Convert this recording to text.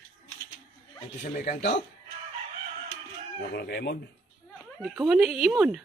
Ito sa may kanto. Ano ko nag-emod? Di ko man naiimon.